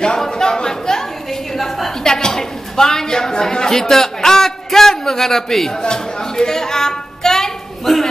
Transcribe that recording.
Potong, maka kita akan menghadapi banyak masalah. Kita akan menghadapi. Kita akan.